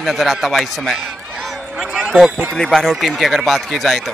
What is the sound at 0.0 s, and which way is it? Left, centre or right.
Speech, centre.